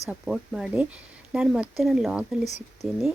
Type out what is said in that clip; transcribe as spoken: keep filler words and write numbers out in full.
Support ಮಾಡಿ. ನಾನು ಮತ್ತೆ ನನ್ನ ವ್ಲಾಗಲ್ಲಿ ಸಿಗ್ತೀನಿ.